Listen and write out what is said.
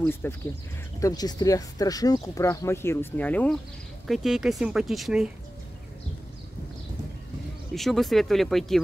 Выставки. В том числе страшилку про Махиру сняли. О, котейка симпатичный. Еще бы советовали пойти в